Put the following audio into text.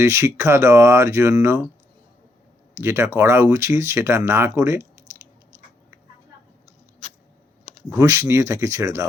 শিক্ষা দেওয়ার জন্য যেটা করা উচিত সেটা না করে ঘুষ নিয়ে তাকে ছেড়ে দেওয়া।